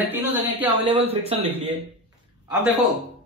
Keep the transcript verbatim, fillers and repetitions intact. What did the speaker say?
तीनों जगह के अवेलेबल फ्रिक्शन लिख लिए। अब देखो।